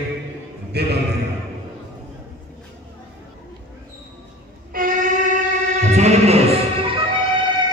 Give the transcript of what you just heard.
Debantina.